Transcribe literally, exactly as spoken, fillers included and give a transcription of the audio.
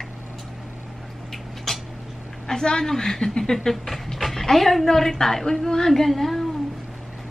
Asa ano? Ay, nori tayo. Uy, gumagalaw.